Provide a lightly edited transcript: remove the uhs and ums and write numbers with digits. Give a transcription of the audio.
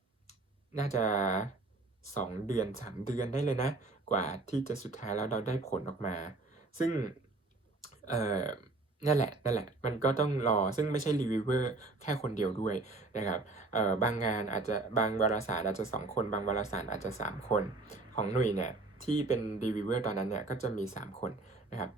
น่าจะ 2 เดือน 3 เดือนได้เลยนะ กว่าที่จะสุดท้ายแล้วเราได้ผลออกมา ซึ่ง นั่นแหละ นั่นแหละ มันก็ต้องรอ ซึ่งไม่ใช่รีวิวเวอร์แค่คนเดียวด้วยนะครับบางงานอาจจะบางวารสารอาจจะ 2 คน บางวารสารอาจจะ 3 คน ของหนุ่ยเนี่ยที่เป็นรีวิวเวอร์ตอนนั้นเนี่ยก็จะมี 3 คนนะครับ